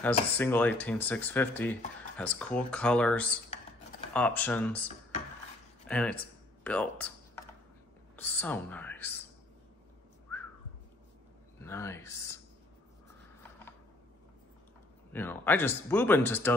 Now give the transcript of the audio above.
Has a single 18650, has cool colors, options, and it's built so nice. Nice. You know, Wuben just